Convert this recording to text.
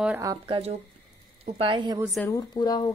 और आपका जो उपाय है वो ज़रूर पूरा होगा।